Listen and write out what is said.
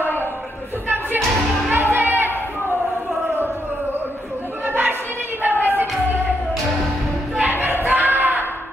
Jsou tam železný dveře! To vážně není tam, kde si myslíte. Nevrtá!